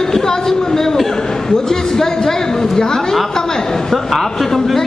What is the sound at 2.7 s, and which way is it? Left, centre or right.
Speech, left.